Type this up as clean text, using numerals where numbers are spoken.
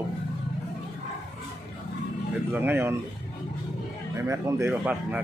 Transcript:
Dito lang ngayon. May konti, papasok na.